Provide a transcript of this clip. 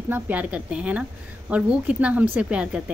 कितना प्यार करते हैं ना, और वो कितना हमसे प्यार करते हैं।